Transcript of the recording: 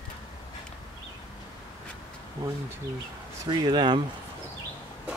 1, 2, 3 of them.